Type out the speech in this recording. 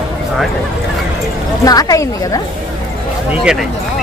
నాకయింది కదా. నీకేనా?